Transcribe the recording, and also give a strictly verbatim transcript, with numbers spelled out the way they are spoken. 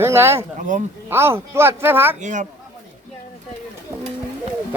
เป็นไง ครับผม เอาจวดใส่ผัก นี่ครับ